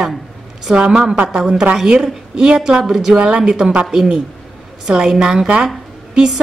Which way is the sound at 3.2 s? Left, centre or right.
Centre.